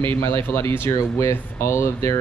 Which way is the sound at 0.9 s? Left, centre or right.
Left.